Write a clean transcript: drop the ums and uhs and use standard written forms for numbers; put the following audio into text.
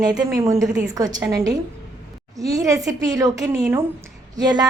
అయితే మీ ముందుకు తీసుకొచ్చానండి. ఈ రెసిపీలోకి నేను ఎలా